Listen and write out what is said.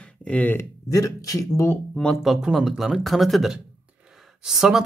Dir ki bu matbaa kullandıklarının kanıtıdır. Sanat.